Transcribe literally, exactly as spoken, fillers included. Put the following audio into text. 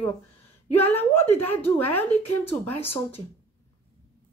Up. You are like, what did I do? I only came to buy something.